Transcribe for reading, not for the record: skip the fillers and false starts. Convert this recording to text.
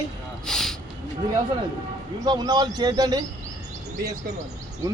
మీకు అవసరం లేదు. యూనిఫామ్ ఉన్న వాళ్ళు చేయొద్దండి.